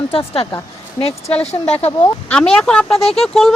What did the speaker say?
50 টাকা। Next collection দেখাবো। আমি এখন আপনাদেরকে।